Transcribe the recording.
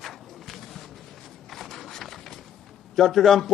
Chittagong.